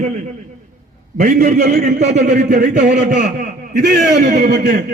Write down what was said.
ಬೈಂದೂರಿನಲ್ಲಿ ಇಂಥ ದೊಡ್ಡ ರೀತಿಯ ರೈತ ಹೋರಾಟ ಇದೆಯೇ ಅನ್ನೋದರ ಬಗ್ಗೆ.